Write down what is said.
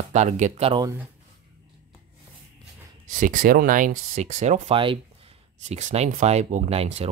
Target karon 609, 605, 695 ug 905.